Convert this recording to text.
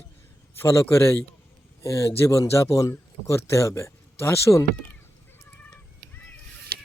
Follow করেই জীবনযাপন করতে হবে। তো আসুন।